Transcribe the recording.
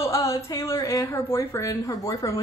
Taylor and her boyfriend.